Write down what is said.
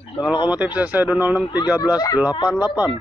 Dengan lokomotif CC 206 1388.